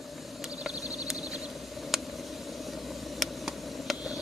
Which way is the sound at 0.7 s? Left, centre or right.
Left.